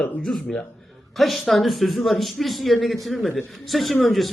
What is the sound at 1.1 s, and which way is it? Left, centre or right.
A man's voice, centre.